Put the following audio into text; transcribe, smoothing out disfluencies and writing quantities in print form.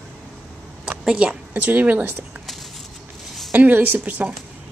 But yeah, it's really realistic. And really super small.